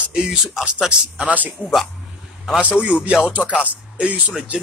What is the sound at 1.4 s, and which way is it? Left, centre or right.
Speech, right.